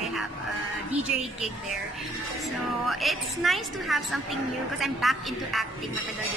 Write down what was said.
I have a DJ gig there. So it's nice to have something new because I'm back into acting. Matagal.